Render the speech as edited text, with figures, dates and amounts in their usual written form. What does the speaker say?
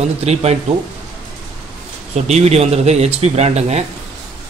வந்து 3.2. So DVD வந்துடுது, HP பிராண்டுங்க.